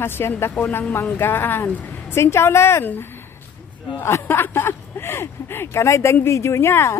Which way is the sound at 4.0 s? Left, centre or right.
Left.